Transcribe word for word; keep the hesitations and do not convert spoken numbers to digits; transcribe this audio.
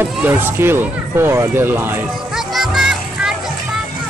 Their skill for their lives.